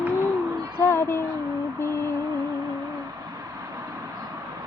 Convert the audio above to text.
চারিদিক।